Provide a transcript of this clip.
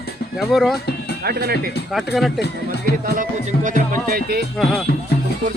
ಯಾವೂರು? ಕಾಟಕನಟ್ಟಿ. ಕಾಟಕನಟ್ಟಿ. ಮಧುಗಿರಿ ತಾಲೂಕು, ಚಿಂಕೋದ್ರೆ ಪಂಚಾಯತಿ. ಹಾಂ ಹಾಂ. ತುಮಕೂರು.